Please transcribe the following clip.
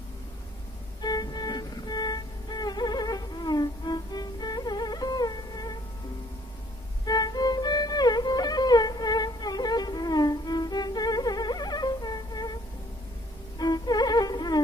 (no speech)